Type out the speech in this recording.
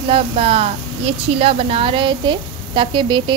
ये चीला बना रहे थे ताकि बेटे।